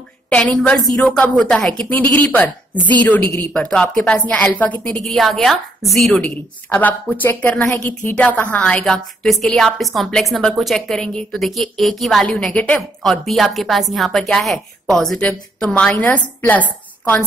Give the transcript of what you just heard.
Tan inverse 0 कब होता है, कितनी डिग्री पर, 0 डिग्री पर। तो आपके पास यहाँ अल्फा कितनी डिग्री आ गया, 0 डिग्री। अब आपको चेक करना है कि थीटा कहाँ आएगा, तो इसके लिए आप इस कॉम्प्लेक्स नंबर को चेक करेंगे। तो देखिए ए की वैल्यू नेगेटिव और बी आपके पास यहाँ पर क्या है, पॉजिटिव। तो माइनस प्लस कौन